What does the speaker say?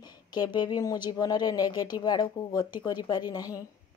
କେବେ ବି ମୁଁ ଜୀବନରେ ନେଗେଟିଭ୍ ଆଡ଼କୁ ଗତି କରିପାରି ନାହିଁ।